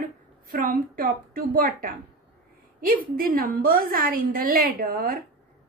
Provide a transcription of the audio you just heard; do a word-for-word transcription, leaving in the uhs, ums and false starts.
From top to bottom. If the numbers are in the ladder,